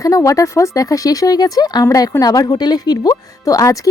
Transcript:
Waterfalls দেখা শেষ হয়ে গেছে, আমরা এখন আবার হোটেলে ফিরবো। তো আজকে।